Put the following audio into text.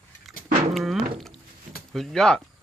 สุดยอด